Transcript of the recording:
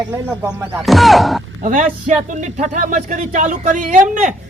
લઈ લો ગામમાં જાતા. હવે શેતુનની ઠઠા મશ્કરી ચાલુ કરી એમ ને.